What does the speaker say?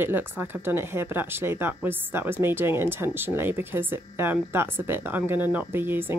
It looks like I've done it here, but actually that was me doing it intentionally, because that's a bit that I'm going to not be using.